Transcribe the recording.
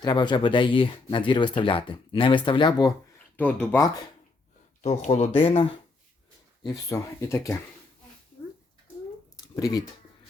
Треба вже буде її на двір виставляти. Не виставляв, бо то дубак, то холодина і все, і таке. Привіт.